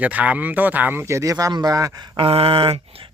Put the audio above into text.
จะถามโทรถามเจดีฟาร์มว่า